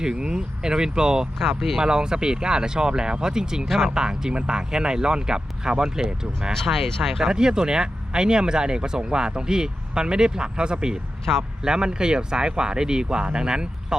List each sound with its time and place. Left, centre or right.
0.0 s speech: centre
1.4 s speech: centre
1.8 s speech: centre
6.5 s speech: centre
7.2 s speech: centre